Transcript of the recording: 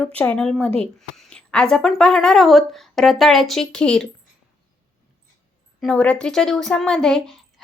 चॅनलमध्ये. आज आपण पाहणार आहोत रताळ्याची खीर. नवरात्रीच्या दिवसामध्ये.